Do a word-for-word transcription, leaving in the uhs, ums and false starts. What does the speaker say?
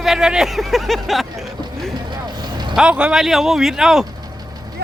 เป็นแบบนี้ เอาคอยมาเลี้ยวบ่วิดเอา